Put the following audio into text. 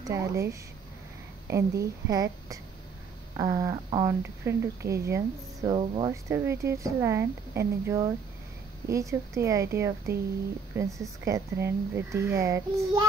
Stylish in the hat on different occasions. So watch the video till end and enjoy each of the idea of the Princess Catherine with the hats.